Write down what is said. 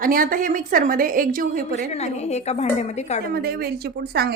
आणि आता हे मिक्सरमध्ये एकजीव होईपर्यंत आहे हे एका भांड्यामध्ये काढून वेलची पूड सांगायची.